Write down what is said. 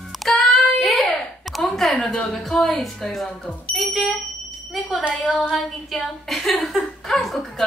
かわいい。今回の動画可愛いしか言わんかも。見て、猫だよ、ハニちゃん。韓国か